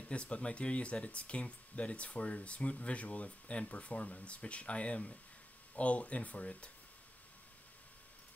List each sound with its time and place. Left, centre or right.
0.1 s speech: left